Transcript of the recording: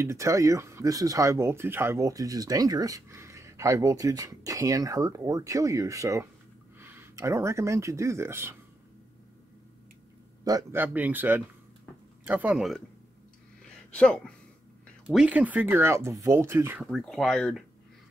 To tell you, this is high voltage. High voltage is dangerous. High voltage can hurt or kill you, so I don't recommend you do this. But that being said, have fun with it. So we can figure out the voltage required.